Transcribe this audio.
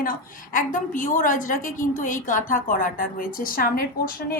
নাও, একদম পিওর আজরাকে কিন্তু এই কাঁথা করাটা রয়েছে। সামনের পোর্শনে।